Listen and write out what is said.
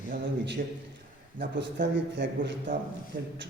Mianowicie na podstawie tego, że ten